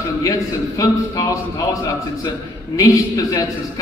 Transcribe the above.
Schon jetzt sind 5000 Hausarztsitze nicht besetzt. Es